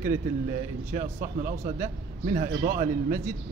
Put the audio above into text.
فكرة إنشاء الصحن الأوسط ده منها إضاءة للمسجد.